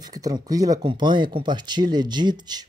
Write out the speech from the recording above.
Fique tranquilo, acompanhe, compartilhe, edite.